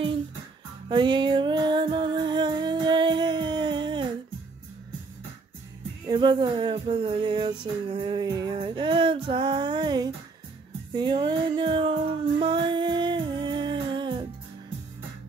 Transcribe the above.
You're in my head.